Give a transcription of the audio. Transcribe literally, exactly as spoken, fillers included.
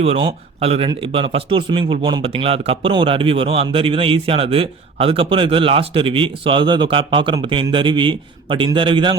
வரும். அதில் ரெண்டு, இப்போ நான் ஃபஸ்ட்டு ஒரு ஸ்விம்மிங் பூல் போனோம் பார்த்தீங்களா, அதுக்கப்புறம் ஒரு அருவி வரும். அந்த அருவி தான் ஈஸியானது. அதுக்கப்புறம் இருக்கிறது லாஸ்ட் அருவி. ஸோ அதுதான் இதை பார்க்குறோம் பார்த்தீங்கன்னா இந்த அருவி. பட் இந்த அருவி தான்.